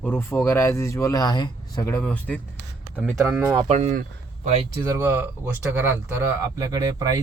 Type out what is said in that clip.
Roof वगैरे as usual आहे सगळं व्यवस्थित. तर मित्रांनो, आपण प्राईजची जर गोष्ट कराल तर आपल्याकडे प्राईज.